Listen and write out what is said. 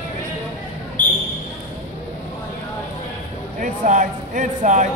Inside, inside.